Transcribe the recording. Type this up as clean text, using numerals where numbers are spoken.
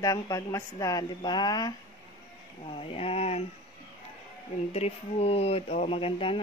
Pagmasdan, di ba? Oh, ayan. Yung driftwood, oh, maganda na.